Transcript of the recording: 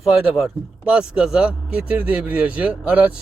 Fayda var. Bas gaza, getir debriyajı, araç.